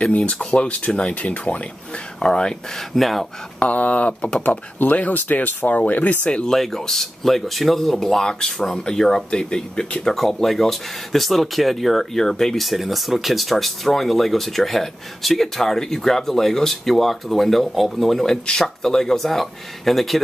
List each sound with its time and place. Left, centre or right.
0.0 s speech: left
2.2 s speech: centre
3.0 s speech: centre
3.5 s speech: left
6.2 s speech: centre